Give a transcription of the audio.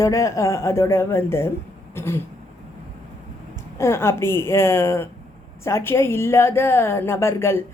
அதோட வந்து அப்படி சாட்சியாக இல்லாத நபர்கள்.